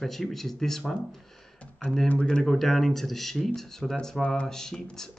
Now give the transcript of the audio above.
Spreadsheet, which is this one. And then we're going to go down into the sheet. So that's our sheet.